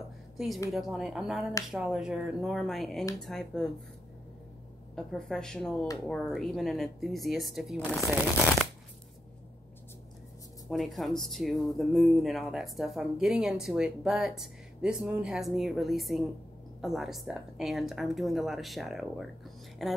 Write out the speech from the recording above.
Please read up on it. I'm not an astrologer, nor am I any type of a professional or even an enthusiast, if you want to say, when it comes to the moon and all that stuff. I'm getting into it, but this moon has me releasing a lot of stuff, and I'm doing a lot of shadow work. And I